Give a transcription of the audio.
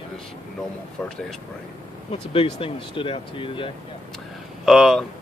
Just normal first day of spring. What's the biggest thing that stood out to you today?